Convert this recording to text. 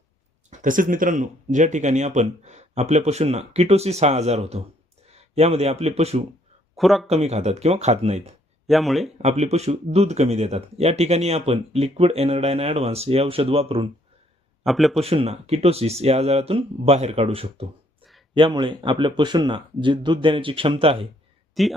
तसेच मित्रांनो, ज्या ठिकाणी आपण आपल्या पशूंना किटोसिस हा आजार होतो, यामध्ये आपले पशु खुराक कमी खातात किंवा खात नाहीत, यामुळे आपले पशु दूध कमी देतात. या ठिकाणी आपण लिक्विड एनर्डाइन ॲडव्हान्स हे औषध वापरून आपल्या पशूंना किटोसिस या आजारातून बाहेर काढू शकतो. यामुळे आपल्या पशूंना जे दूध देण्याची क्षमता आहे ती.